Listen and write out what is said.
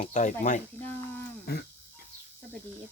ใต้ไม้ สบายดีพี่น้อง สบายดี